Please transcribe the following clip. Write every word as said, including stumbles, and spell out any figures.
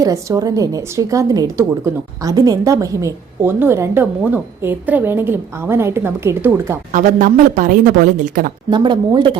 Restaurant തന്നെ ശ്രീകാന്തിന് എടുത്തു കൊടുക്കുന്നു. അതിനെന്താ മഹിമേ, ഒന്നോ രണ്ടോ മൂന്നോ എത്ര വേണമെങ്കിലും അവനായിട്ട് നമുക്ക് എടുത്തു കൊടുക്കാം. അവൻ നമ്മൾ പറയുന്ന പോലെ നിൽക്കണം. നമ്മുടെ മോളുടെ.